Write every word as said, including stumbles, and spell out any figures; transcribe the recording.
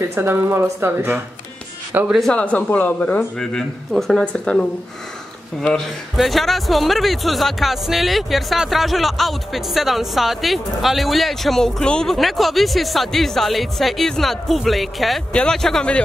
Da mi malo staviš. Da. Evo, brisala sam pola obrve. Vidim. Hoću nacrtat novu. Vrh. Večeras smo mrvicu zakasnili jer sam tražila outfit sedam sati, ali ulijećemo u klub. Neko visi sa dizalice iznad publike. Jedva čekam video.